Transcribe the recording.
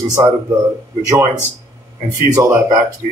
Inside of the joints and feeds all that back to the